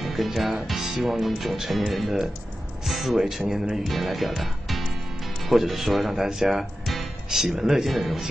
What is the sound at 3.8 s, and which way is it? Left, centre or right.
Speech, centre.